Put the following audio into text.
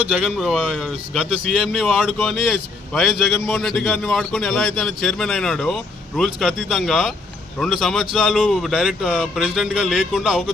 జగన్ గత సీఎంని వాడుకొని, వైఎస్ జగన్మోహన్ రెడ్డి గారిని వాడుకొని ఎలా అయితే ఆయన చైర్మన్ అయినాడో రూల్స్కి అతీతంగా 2 సంవత్సరాలు డైరెక్ట్ ప్రెసిడెంట్గా లేకుండా.